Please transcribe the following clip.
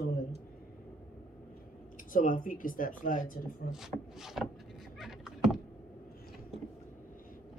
So my feet can stop sliding to the front.